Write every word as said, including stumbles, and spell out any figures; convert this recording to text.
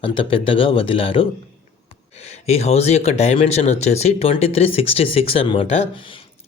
అంత పెద్దగా వదిలారు. ఈ హౌస్ యొక్క డైమెన్షన్ వచ్చేసి twenty three sixty six అనమాట.